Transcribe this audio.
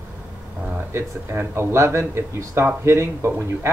It's an 11 if you stop hitting, but when you